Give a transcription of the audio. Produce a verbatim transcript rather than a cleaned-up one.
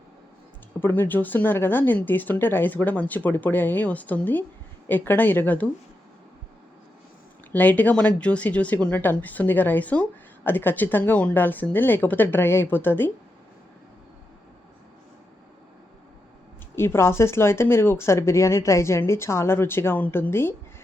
ఇప్పుడు మీరు చూస్తున్నారు కదా, నేను తీస్తుంటే రైస్ కూడా మంచి పొడి పొడి అయ్యి వస్తుంది, ఎక్కడ ఇరగదు. లైట్గా మనకు జ్యూసీ జ్యూసీగా ఉన్నట్టు అనిపిస్తుంది రైసు, అది ఖచ్చితంగా ఉండాల్సిందే, లేకపోతే డ్రై అయిపోతుంది. ఈ ప్రాసెస్లో అయితే మీరు ఒకసారి బిర్యానీ ట్రై చేయండి, చాలా రుచిగా ఉంటుంది.